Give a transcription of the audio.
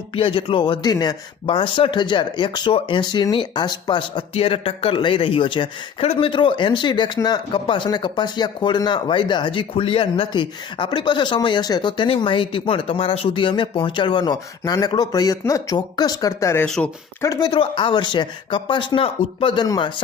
રૂપિયા જેટલો વધીને 62,180ની આસપાસ અત્યારે ટક્કર લઈ રહ્યો છે. ખેડૂત મિત્રો, એનસીડેક્સના કપાસ અને કપાસિયા ખોળના વાયદા હજી ખુલ્યા નથી. આપણી પાસે સમય હશે તો તેની માહિતી પણ તમારા સુધી અમે પહોંચાડવાનો નાનકડો પ્રયત્ન ચોક્કસ કરતા રહેશું. ખેડૂત મિત્રો, આ વર્ષે કપાસના ઉત્પાદનમાં